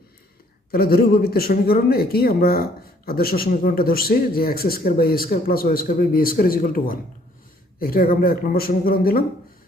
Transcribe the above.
তাহলে ধরি উপবৃত্তের সমীকরণ একই, আমরা আদর্শ সমীকরণটা ধরছি যে x square by a square plus y square by b square is equal to 1। এটাকে আমরা 1 নম্বর সমীকরণ দিলাম।